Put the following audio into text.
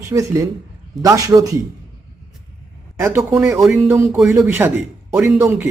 হিসেবে ছিলেন দাশরথী। এতক্ষণে অরিন্দম কহিল বিষাদে। অরিন্দমকে?